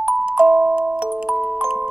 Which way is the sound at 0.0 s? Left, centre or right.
Right.